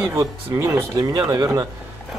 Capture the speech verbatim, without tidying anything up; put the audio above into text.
И вот минус для меня, наверное,